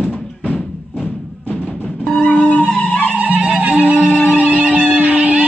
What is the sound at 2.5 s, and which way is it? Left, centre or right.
Music, left.